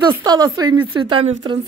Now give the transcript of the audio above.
Достала своими цветами в.